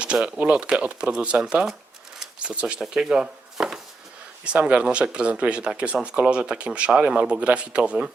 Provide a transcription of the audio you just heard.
Jeszcze ulotkę od producenta. Jest to coś takiego. I sam garnuszek prezentuje się tak. Jest on w kolorze takim szarym albo grafitowym.